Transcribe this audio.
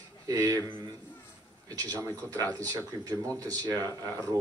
E ci siamo incontrati sia qui in Piemonte sia a Roma.